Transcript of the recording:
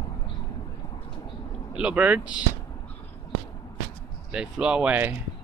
Hello, birds. They flew away.